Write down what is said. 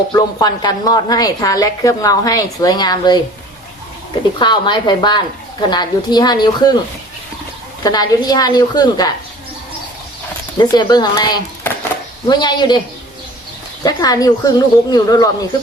อบลมควันกันมอดให้ทาแลกเคลือบเงาให้สวยงามเลย กระติบข้าวไม้ไผ่บ้าน ขนาดอยู่ที่5 นิ้วครึ่ง ขนาดอยู่ที่5 นิ้วครึ่งกะ เดี๋ยวเสียเบิ้งข้างใน หน่วยใหญ่อยู่เด้ จัก5 นิ้วครึ่งลูก6 นิ้วแล้วรอบนี้คือ